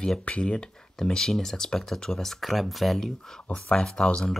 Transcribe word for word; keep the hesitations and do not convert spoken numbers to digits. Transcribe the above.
Year period, the machine is expected to have a scrap value of five thousand.